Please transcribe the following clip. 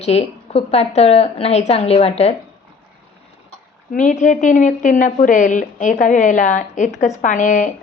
खूप पातळ नाही चांगले वाटत. मी इथे 3 व्यक्तींना पुरेल एका वेळेला इतकंच पाणी.